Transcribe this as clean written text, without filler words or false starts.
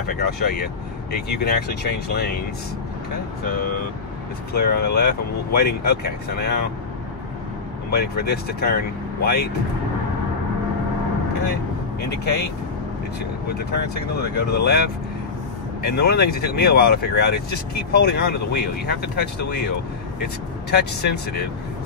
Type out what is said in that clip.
I'll show you. You can actually change lanes. Okay, so it's clear on the left. I'm waiting. Okay, so now I'm waiting for this to turn white. Okay, indicate with the turn signal to go to the left. And one of the things that took me a while to figure out is just keep holding on to the wheel. You have to touch the wheel. It's touch sensitive.